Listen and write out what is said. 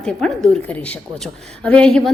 પણ દૂર કરી શકો છો. હવે અહીં.